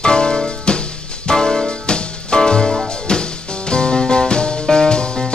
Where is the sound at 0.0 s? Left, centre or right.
Left.